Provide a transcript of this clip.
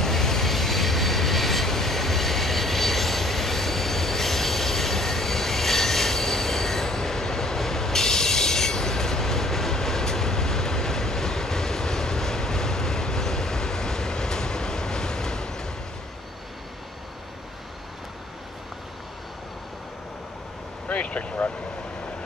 Restriction, roger.